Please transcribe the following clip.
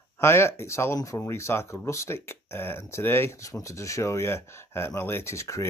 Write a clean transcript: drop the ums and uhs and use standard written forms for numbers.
Hiya, it's Alan from Recycled Rustic, and today I just wanted to show you my latest creation.